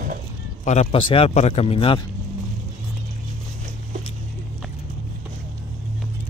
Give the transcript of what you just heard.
Para pasear, para caminar.